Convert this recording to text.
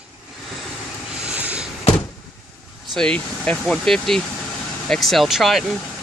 See, F-150 XL Triton.